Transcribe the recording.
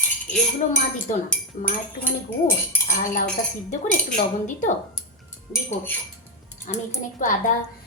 এগুলো মা দিত না, মা একটুখানি গুড় আর লাউটা সিদ্ধ করে একটু লবণ দিত, দিয়ে করতো। আমি এখানে একটু আদা।